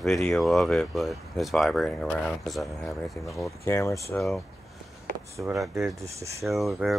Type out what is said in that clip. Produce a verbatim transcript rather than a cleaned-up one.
Video of it, but it's vibrating around because I didn't have anything to hold the camera. So this is what I did just to show.